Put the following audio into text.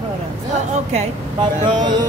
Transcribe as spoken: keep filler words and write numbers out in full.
Oh, okay. My brother.